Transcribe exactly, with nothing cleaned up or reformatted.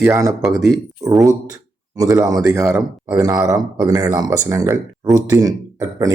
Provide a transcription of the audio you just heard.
தியான பகுதி ரூத் முதலாம் அதிகாரம் பதினாறாம் பதினேழாம் வசனங்கள். ரூத்தின் அர்ப்பணி.